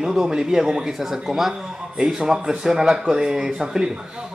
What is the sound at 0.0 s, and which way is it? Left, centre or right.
Speech, centre.